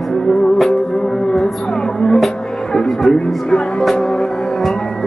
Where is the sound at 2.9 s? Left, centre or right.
Centre.